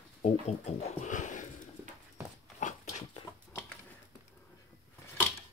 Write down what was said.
Oh, oh, oh. Ah, pas op.